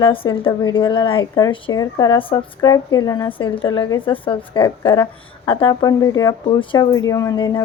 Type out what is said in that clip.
असेल तर व्हिडिओला लाईक करा, शेअर करा. सबस्क्राईब केलं नसेल तर लगेचच सबस्क्राईब करा. आता आपण भेटूया पुढच्या व्हिडिओमध्ये.